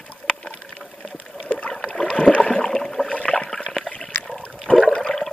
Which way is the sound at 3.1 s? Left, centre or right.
Left.